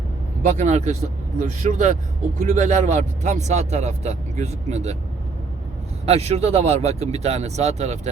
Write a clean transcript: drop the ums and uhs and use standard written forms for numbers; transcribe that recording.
Bakın arkadaşlar, şurada o kulübeler vardı tam sağ tarafta, gözükmedi. Ha, şurada da var bakın bir tane sağ tarafta.